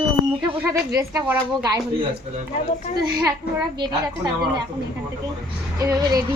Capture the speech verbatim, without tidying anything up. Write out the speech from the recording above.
মুখে প্রসাদের ড্রেসটা পরাবো গায়ে হলুদ। তো এখন ওরা বেরিয়ে যাচ্ছে, তার জন্য এখন এখান থেকে এভাবে রেডি।